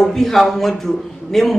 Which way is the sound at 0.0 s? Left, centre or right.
Centre.